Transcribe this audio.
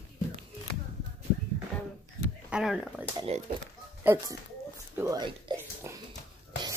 I don't know what that is. That's school, I guess.